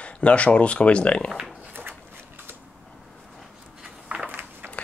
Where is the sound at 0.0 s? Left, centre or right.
Left.